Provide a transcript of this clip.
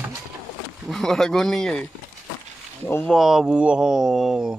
Lagu ni eh. Allah, buoh.